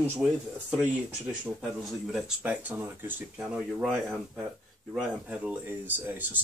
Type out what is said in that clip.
Comes with three traditional pedals that you would expect on an acoustic piano. Your right hand pedal is a